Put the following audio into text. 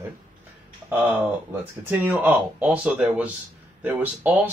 Let's continue. Oh, also there was also.